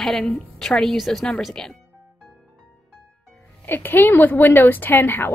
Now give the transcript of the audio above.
Ahead and try to use those numbers again. It came with Windows 10, however.